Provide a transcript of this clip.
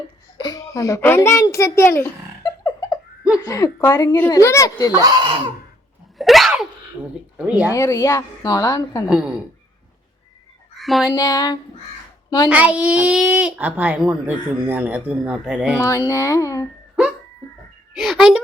കണ്ടോ? എന്റെ അനുസരിച്ചാണ്. കൊരങ്ങിന് വരെ പറ്റില്ല. റിയ. ഏ റിയ, നോള കണക്കണ്ട. മോനെ, മോനെ. ഐ. ആ പഴം കൊണ്ട് തിന്നാണ്, അത് തിന്നോട്ടെ. മോനെ. അതിന്റെ.